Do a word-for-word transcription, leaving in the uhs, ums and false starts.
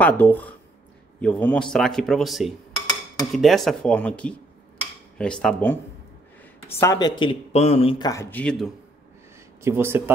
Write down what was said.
Limpador. E eu vou mostrar aqui para você. Aqui dessa forma aqui, já está bom. Sabe aquele pano encardido que você tá